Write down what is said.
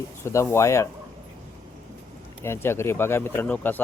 सुदाम वायाळ यांच्या घरी. बघा मित्रांनो, कसा.